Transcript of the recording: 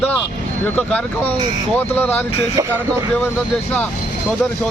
ఈ యొక్క కార్యక్రమం కోవతుల ర్యాలీ చేసి కార్యక్రమం విజయవంతం చేసిన సోదరి.